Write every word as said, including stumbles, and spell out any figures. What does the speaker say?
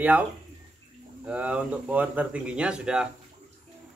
Riau. E, untuk power tertingginya sudah.